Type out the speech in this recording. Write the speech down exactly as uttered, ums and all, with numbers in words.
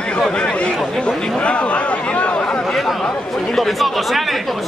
Segundo aviso.